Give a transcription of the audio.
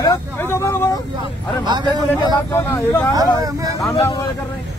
अरे मामले को लेके बात करो ना, ये क्या काम कर रहे हैं?